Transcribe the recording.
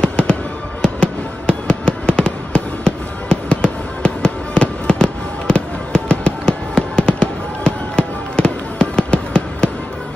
(no speech)